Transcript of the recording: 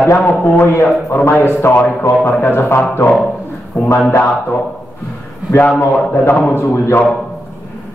Abbiamo poi, ormai è storico perché ha già fatto un mandato, abbiamo Dadomo Giulio.